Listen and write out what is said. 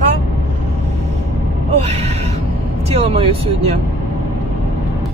Ой, тело мое сегодня.